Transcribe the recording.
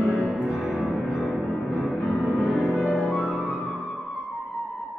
(no speech)